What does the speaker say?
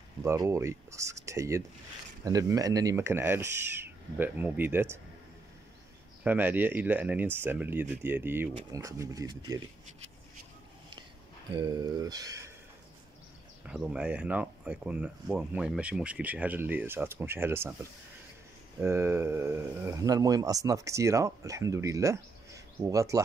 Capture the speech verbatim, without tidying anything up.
ضروري خصك تحيد. أنا بما انني ما كنعالجش بمبيدات فما عليا الا انني نستعمل اليد ديالي ونخدم باليد ديالي. أه... لاحظوا معايا هنا غيكون bon، المهم ماشي مشكل، شي حاجة اللي غتكون شي حاجة simple. أه... هنا المهم أصناف كثيرة الحمد لله وغتلاحظ.